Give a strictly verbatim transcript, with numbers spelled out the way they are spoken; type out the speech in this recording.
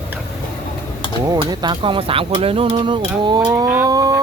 โอ้โหนี่ตากล้องมาสามคนเลยนู่นนู่นนู่นโอ้โห